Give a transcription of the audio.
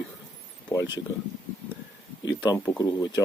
Пальчиках. І там по кругу витягую.